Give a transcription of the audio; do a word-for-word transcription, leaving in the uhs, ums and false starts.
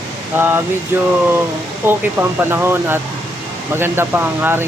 Ah, medyo okay pa ang panahon at maganda pa ang haring.